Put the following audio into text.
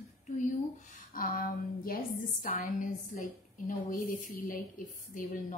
to you. Yes, this time is like, in a way they feel like if they will not